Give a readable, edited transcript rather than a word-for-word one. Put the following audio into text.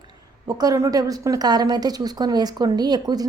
ఒక 2 టేబుల్ స్పూన్ల కారం అయితే చూసుకొని వేసుకోండి. ఎక్కువ.